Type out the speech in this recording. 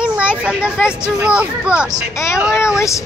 Live from the Festival of Books, and I want to wish